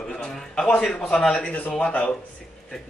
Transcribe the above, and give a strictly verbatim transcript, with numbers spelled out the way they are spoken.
Aku masih terpesona lihat itu semua tahu.